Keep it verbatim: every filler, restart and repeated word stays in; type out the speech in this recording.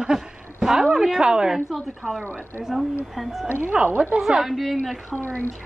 I want to color. A pencil to color with. There's only a pencil. Yeah, what the heck? So I'm doing the coloring